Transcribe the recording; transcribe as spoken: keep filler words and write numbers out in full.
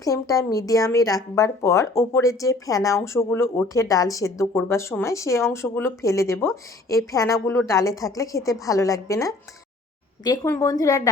ফ্লেমটা মিডিয়ামে রাখবার পর ওপরের যে ফেনা অংশগুলো ওঠে ডাল সেদ্ধ করবার সময় সেই অংশগুলো ফেলে দেব। এই ফেনাগুলো ডালে থাকলে খেতে ভালো লাগবে না। দেখুন বন্ধুরা।